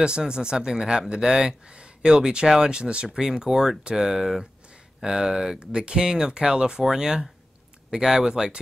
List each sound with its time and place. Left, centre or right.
0.0 s speech: right